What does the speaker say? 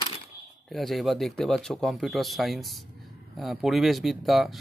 ঠিক আছে। এবার দেখতে পাচ্ছ কম্পিউটার সায়েন্স, পরিবেশবিদ্যা।